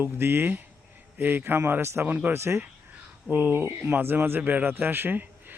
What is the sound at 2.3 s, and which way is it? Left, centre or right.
Speech, right.